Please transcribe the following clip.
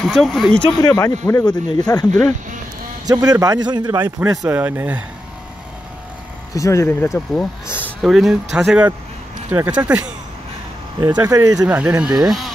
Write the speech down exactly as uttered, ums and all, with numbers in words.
이 점프대, 이 점프대가 많이 보내거든요. 이게 사람들을. 이 점프대를 많이, 손님들이 많이 보냈어요. 네. 조심하셔야 됩니다, 점프. 자, 우리는 자세가 좀 약간 짝다리, 예, 짝다리 지면 안 되는데.